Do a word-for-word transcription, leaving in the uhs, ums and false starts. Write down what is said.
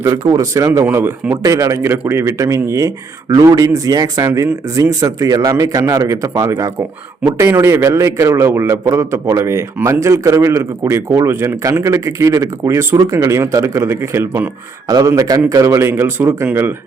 இதற்கு ஒரு சிறந்த உணவு. முட்டையில் அடங்கிடக்கூடிய vitamin A, lutein, zeaxanthin, zinc சத்து எல்லாமே கண் ஆரோக்கியத்தை பாதுகாக்கும். முட்டையினுடைய வெள்ளை கருவில் உள்ள புரதத்தை போலவே மஞ்சள் கருவில் இருக்கக்கூடிய கோலோஜன் கண்களுக்கு கீழே இருக்கக்கூடிய சுருக்கங்களையும் தடுக்கிறதுக்கு ஹெல்ப் பண்ணும். அதாவது இந்த கண் கருவளையங்கள், சுருக்கங்கள்.